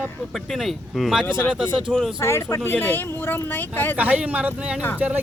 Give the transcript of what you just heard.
पट्टी नाही, माती सगळं तसं सोडून गेले. नाही, मुरम नाही, काय. काही मारत नाही आणि विचारलं.